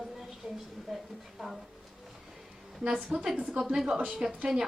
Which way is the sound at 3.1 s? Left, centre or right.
Right.